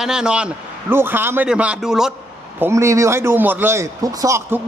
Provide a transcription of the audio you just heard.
แน่นอน ลูกค้าไม่ได้มาดูรถ ผมรีวิวให้ดูหมดเลย ทุกซอกทุก